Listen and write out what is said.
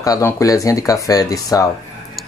Colocado uma colherzinha de café de sal.